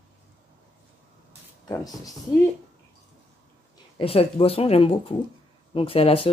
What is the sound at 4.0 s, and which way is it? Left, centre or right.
Speech, left.